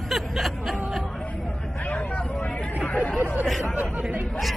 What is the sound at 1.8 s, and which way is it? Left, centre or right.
Vehicle, left.